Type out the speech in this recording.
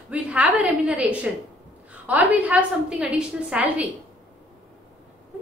We'll have a remuneration or we'll have something additional salary.